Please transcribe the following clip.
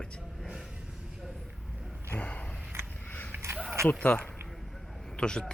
Тут теж.